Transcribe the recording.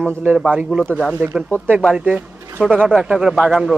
অঞ্চলের বাড়িগুলোতে যান, দেখবেন প্রত্যেক বাড়িতে ছোটোখাটো একটা করে বাগান।